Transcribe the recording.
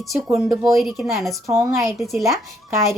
കൊണ്ടുപോയിരിക്കുന്നതാണ്. Strong ആയിട്ട് ചില കാര്യ.